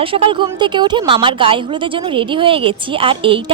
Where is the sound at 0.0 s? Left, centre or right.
Centre.